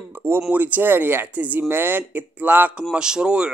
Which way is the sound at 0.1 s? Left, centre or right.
Right.